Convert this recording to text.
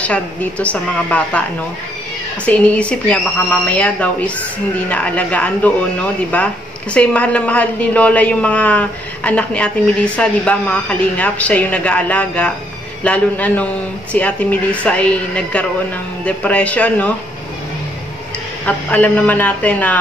Siya dito sa mga bata, no? Kasi iniisip niya baka mamaya daw is hindi na alagaan doon, no, 'di ba? Kasi mahal na mahal ni Lola yung mga anak ni Ate Melissa, 'di ba, mga kalingap? Siya yung nag-aalaga. Lalo na nung si Ate Melissa ay nagkaroon ng depression, no? At alam naman natin na